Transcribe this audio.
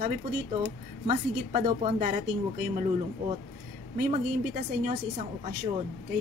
Sabi po dito, mas higit pa daw po ang darating, huwag kayong malulungkot. May mag-iimbita sa inyo sa isang okasyon.